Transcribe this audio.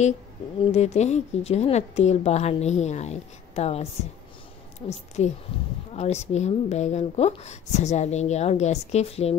देते हैं कि जो है ना तेल बाहर नहीं आए तवा से उसके। और इसमें हम बैगन को सजा देंगे और गैस के फ्लेम।